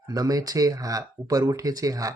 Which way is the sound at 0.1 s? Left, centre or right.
Right.